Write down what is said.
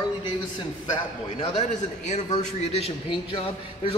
Harley-Davidson Fat Boy. Now that is an anniversary edition paint job. There's